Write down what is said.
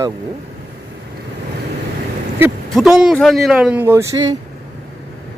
하고. 이게 부동산이라는 것이.